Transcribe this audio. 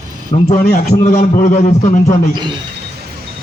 నుంచోని అక్షంతలు కానీ పూలుగా తీసుకొని నుంచోండి.